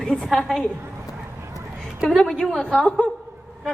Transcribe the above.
ไม่ใช่แกไม่ต้องมายุ่งกับเขา